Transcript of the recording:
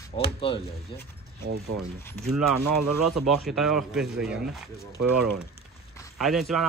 6 oylik aka. 6 oylik. Junlarni oldin rosa boshga tayyor qilib bersiz ekanda. Qo'yib yuboravering. Haydangchi mana.